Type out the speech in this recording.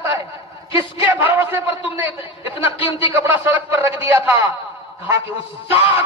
है? किसके भरोसे पर तुमने इतना कीमती कपड़ा सड़क पर रख दिया था? कहा कि उस जात।